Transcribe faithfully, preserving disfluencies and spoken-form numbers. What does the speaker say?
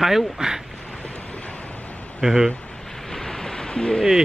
Tail. Yay.